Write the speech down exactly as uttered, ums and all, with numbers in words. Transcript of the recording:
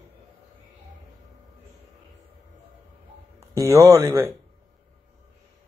Y Oliver.